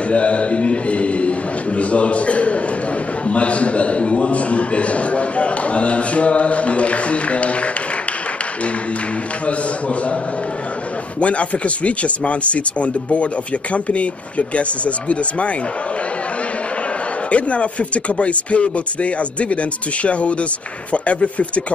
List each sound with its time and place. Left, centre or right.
0.1 s a sound: left
3.3 s a man's voice: left
9.5 s speech: left
11.1 s speech: left
17.3 s speech: left